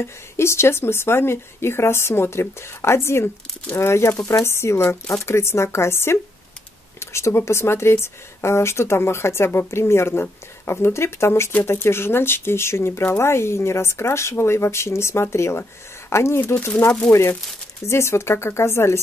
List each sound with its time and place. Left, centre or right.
0.0 s speech: left